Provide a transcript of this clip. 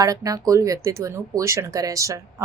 બાળકના કુલ વ્યક્તિત્વનું પોષણ કરે છે.